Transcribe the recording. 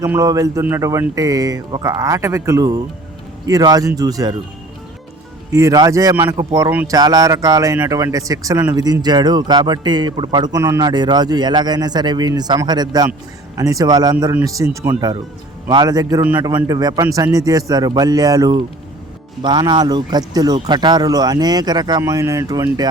మార్గంలో వెళ్తున్నటువంటి ఒక ఆటవికులు ఈ రాజును చూశారు. ఈ రాజే మనకు పూర్వం చాలా రకాలైనటువంటి శిక్షలను విధించాడు, కాబట్టి ఇప్పుడు పడుకుని ఉన్నాడు ఈ రాజు, ఎలాగైనా సరే వీడిని సంహరిద్దాం అనేసి వాళ్ళందరూ నిశ్చయించుకుంటారు. వాళ్ళ దగ్గర ఉన్నటువంటి వెపన్స్ అన్నీ తీస్తారు. బల్యాలు, బాణాలు, కత్తులు, కటారులు, అనేక రకమైనటువంటి.